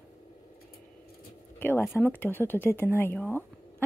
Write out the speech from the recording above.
今日は寒くてお外出てないよ。